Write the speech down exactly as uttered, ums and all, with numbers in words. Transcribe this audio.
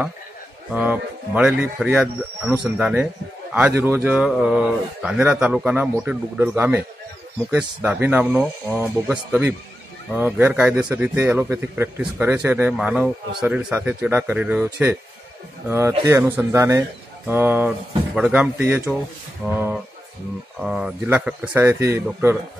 અ, મળેલી ફરિયાદ અનુસંધાને આજ રોજ અ, ધાનેરા તાલુકાના મોટી ડુગડલ ગામે મુકેશ ડાભી નામનો અ, બોગસ તબીબ અ, ગેરકાયદેસર રીતે એલોપેથિક પ્રેક્ટિસ કરે છે અને માનવ શરીર સાથે ચેડા કરી રહ્યો છે. અ, તે અનુસંધાને અ, વડગામ ટીએચઓ, જિલ્લા કક્ષાએથી ડૉક્ટર.